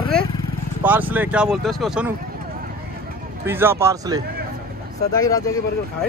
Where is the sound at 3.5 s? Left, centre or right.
Centre.